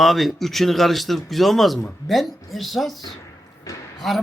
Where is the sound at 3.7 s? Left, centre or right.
Left.